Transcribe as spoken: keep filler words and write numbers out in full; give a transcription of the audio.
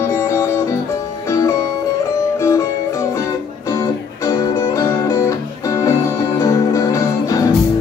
(no speech)